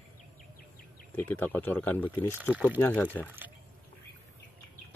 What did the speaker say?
Jadi kita kocorkan begini secukupnya saja.